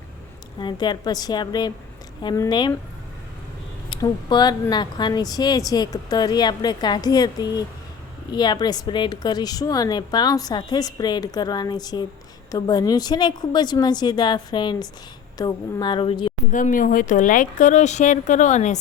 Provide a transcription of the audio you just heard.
અને ત્યાર પછી આપણે એમને ઉપર નાખવાની છે. જે તરી આપણે કાઢી હતી એ આપણે સ્પ્રેડ કરીશું અને પાઉં સાથે સ્પ્રેડ કરવાની છે. તો બન્યું છે ને ખૂબ જ મજેદાર ફ્રેન્ડ્સ. તો મારો વિડીયો ગમ્યો હોય તો લાઈક કરો, શેર કરો અને